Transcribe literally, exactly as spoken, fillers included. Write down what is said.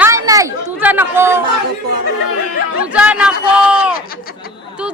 नाही नाही, तुझं नको, तुझं नको.